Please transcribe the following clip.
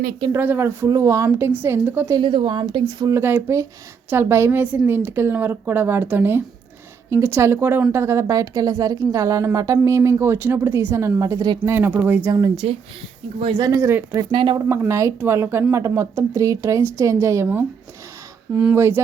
ఎక్కిన రోజు వాడు ఫుల్ వామిటింగ్స్, ఎందుకో తెలియదు వామిటింగ్స్ ఫుల్గా అయిపోయి చాలా భయం వేసింది ఇంటికి వెళ్ళిన వరకు కూడా వాడితోనే. ఇంకా చలి కూడా ఉంటుంది కదా బయటకు వెళ్ళేసరికి, ఇంకా అలా అనమాట. మేము ఇంకా వచ్చినప్పుడు తీసాను అనమాట ఇది రిటర్న్ అయినప్పుడు వైజాగ్ నుంచి. ఇంక వైజాగ్ నుంచి రిటర్న్ అయినప్పుడు మాకు నైట్ 12 అనమాట. మొత్తం 3 ట్రైన్స్ చేంజ్ అయ్యాము. వైజాగ్.